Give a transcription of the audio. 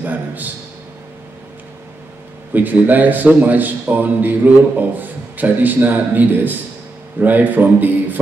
Values, which rely so much on the role of traditional leaders, right from the